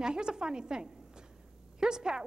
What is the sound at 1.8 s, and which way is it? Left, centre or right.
Speech, centre.